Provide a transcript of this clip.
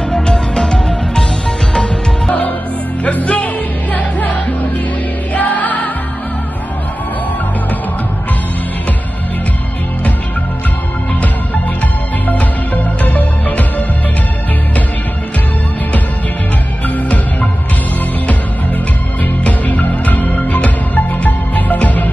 Let's go!